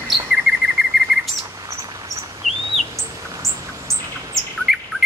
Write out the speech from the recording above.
(no speech)